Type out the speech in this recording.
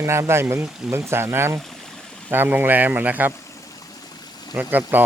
น้ำได้เหมือนสระน้ำ ตามโรงแรมอะนะครับ แล้วก็ต่อ